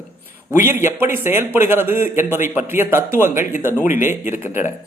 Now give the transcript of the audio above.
உயிர் எப்படி செயல்படுகிறது என்பதை பற்றிய தத்துவங்கள் இந்த நூலிலே இருக்கின்றன.